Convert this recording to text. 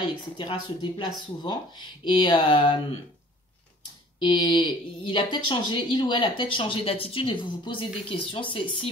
etc., se déplace souvent. Et il a peut-être changé, il ou elle a peut-être changé d'attitude et vous vous posez des questions. C'est si